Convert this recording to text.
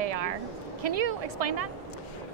Can you explain that?